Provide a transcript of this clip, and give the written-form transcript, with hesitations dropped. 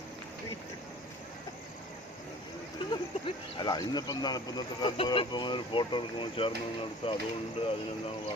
അല്ല, ഇന്നിപ്പോൾ എന്താണ് ഇപ്പം ഇന്നത്തെ കാലത്ത് ഇപ്പം ഒരു ഫോട്ടോ എടുക്കുമ്പോൾ ചേർന്ന് എടുത്ത് അതുകൊണ്ട് അതിനെന്താണ്?